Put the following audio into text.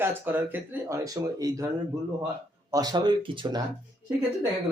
কাজ করার ক্ষেত্রে অনেক সময় এই ধরনের ভুল হওয়া অস্বাভাবিক কিছু না। সেক্ষেত্রে দেখা গেল।